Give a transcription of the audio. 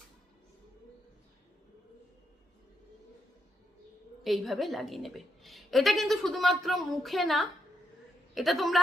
এইভাবে লাগিয়ে নেবে। এটা কিন্তু শুধুমাত্র মুখে না, এটা তোমরা।